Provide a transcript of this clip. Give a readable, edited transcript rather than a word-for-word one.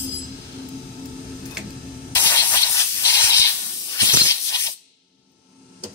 (no speech)